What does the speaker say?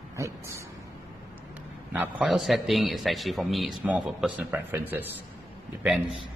Right. Now coil setting is actually, for me, it's more of a personal preferences. Depends.